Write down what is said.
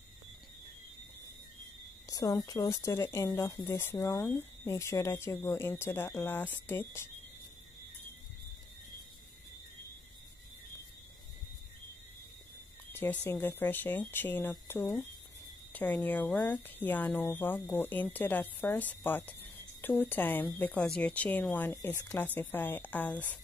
So I'm close to the end of this round. Make sure that you go into that last stitch. Your single crochet, chain up 2, turn your work, yarn over, go into that first spot 2 times because your chain 1 is classified as